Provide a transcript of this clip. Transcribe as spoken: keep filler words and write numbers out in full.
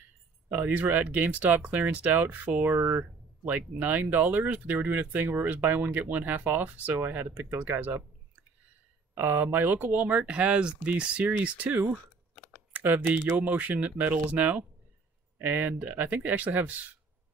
Uh, these were at GameStop clearanced out for like nine dollars, but they were doing a thing where it was buy one, get one half off, so I had to pick those guys up. Uh, my local Walmart has the Series two of the YoMotion medals now, and I think they actually have